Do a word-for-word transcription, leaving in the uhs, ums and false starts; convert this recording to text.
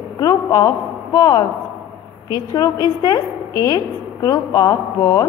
Group of balls. Which group is this? It's group of balls.